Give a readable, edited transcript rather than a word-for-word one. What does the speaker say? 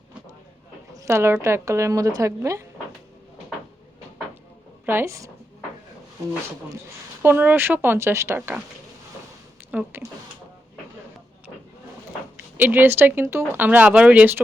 সালোয়ারটা এক কালারের মধ্যে থাকবে। প্রাইস 1550। 1550 টাকা। ওকে, এই ড্রেসটা কিন্তু আমরা আবারও রেস্ট।